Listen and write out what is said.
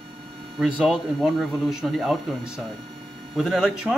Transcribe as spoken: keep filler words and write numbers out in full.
result in one revolution on the outgoing side. With an electronic